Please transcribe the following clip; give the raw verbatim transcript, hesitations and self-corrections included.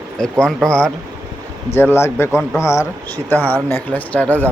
এই কণ্ঠহার, যে লাগবে কণ্ঠহার, সীতাহার, নেকলেসটা এটা।